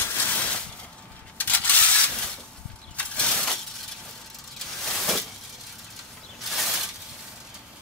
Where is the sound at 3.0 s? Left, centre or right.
Centre.